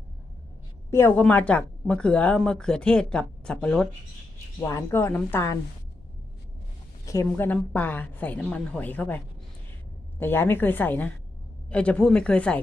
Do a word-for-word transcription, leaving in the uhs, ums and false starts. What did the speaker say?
เปรี้ยวก็มาจากมะเขือมะเขือเทศกับสับปะรด หวานก็น้ำตาล เค็มก็น้ำปลาใส่น้ำมันหอยเข้าไป แต่ยายไม่เคยใส่นะ เออจะพูดไม่เคยใส่